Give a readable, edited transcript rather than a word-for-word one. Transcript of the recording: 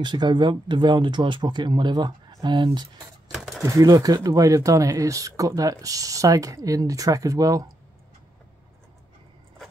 To go round the drive sprocket and whatever. And if you look at the way they've done it, it's got that sag in the track as well.